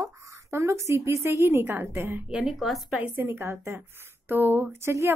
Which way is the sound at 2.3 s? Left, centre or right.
Centre.